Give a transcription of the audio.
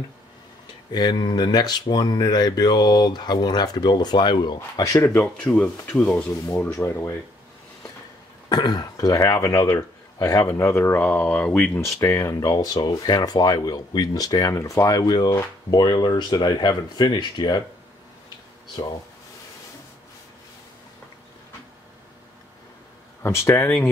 And the next one that I build, I won't have to build a flywheel. I should have built two of those little motors right away, because I have another Weedon stand also, and a flywheel. Weedon stand and a flywheel, boilers that I haven't finished yet. So I'm standing